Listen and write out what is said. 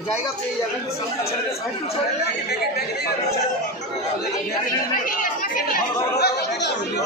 জায়গা পেয়ে যাবেন।